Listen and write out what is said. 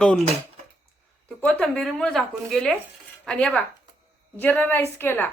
काऊन नाही? ते कोथंबिरीमुळे झाकून गेले. आणि या बा, जिरा राईस केला.